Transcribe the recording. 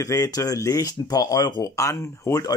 Geräte, legt ein paar Euro an, holt euch